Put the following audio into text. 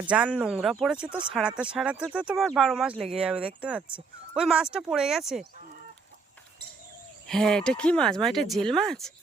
যান নোংরা পড়েছে তো, ছাড়াতে ছাড়াতে তো তোমার 12 মাস লেগে যাবে, দেখতে পাচ্ছি। ওই মাছটা পড়ে গেছে। হ্যাঁ, এটা কি মাছ মা? এটা জেল মাছ?